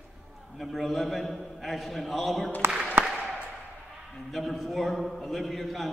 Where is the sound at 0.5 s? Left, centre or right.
Centre.